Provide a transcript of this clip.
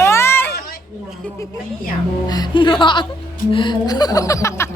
อีหลาร้องลำเป็นบ่ เนาะ หนูก็เลยตอบพ่อไ